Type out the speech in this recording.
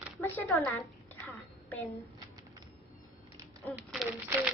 ไม่ใช่โดนัทค่ะ เป็น ลืมชื่อ